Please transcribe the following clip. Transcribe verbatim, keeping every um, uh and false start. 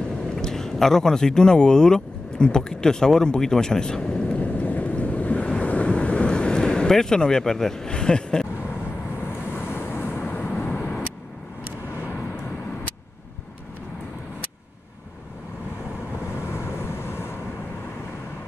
Arroz con aceituna, huevo duro, un poquito de sabor, un poquito de mayonesa. Pero eso no voy a perder.